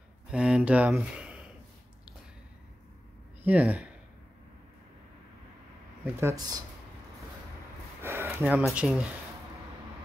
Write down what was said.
And yeah, like that's now matching.